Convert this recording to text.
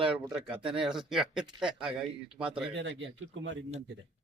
ಹೇಳ್ಬಿಟ್ರೆ ಕತೆನೇ ಹೇಳ್ದಂಗಾಗುತ್ತೆ. ಹಾಗಾಗಿ ಇಷ್ಟು ಮಾತ್ರ. ಮೇಜರ್ ಆಗಿ ಅಚ್ಯುತ್ ಕುಮಾರ್ ಇನ್ನಂತಿದೆ.